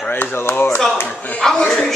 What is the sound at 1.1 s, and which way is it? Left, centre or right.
Speech, left.